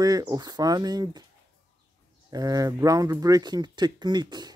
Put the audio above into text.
Way of farming, groundbreaking technique.